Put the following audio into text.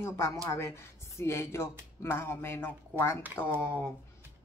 Vamos a ver si ellos más o menos cuánto.